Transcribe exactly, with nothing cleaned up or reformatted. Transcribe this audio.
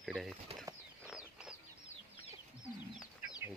इकडे आहेत.